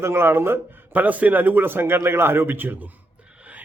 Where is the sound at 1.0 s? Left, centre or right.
Right.